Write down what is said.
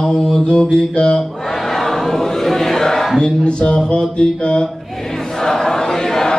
A'udzubika min sakhatika.